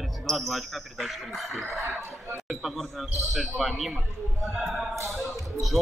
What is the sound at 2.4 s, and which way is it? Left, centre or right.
Speech, centre.